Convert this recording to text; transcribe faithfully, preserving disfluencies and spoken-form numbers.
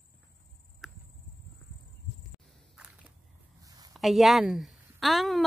Ayan, ang